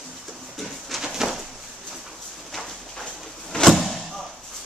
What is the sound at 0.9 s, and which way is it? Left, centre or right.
Bird, centre.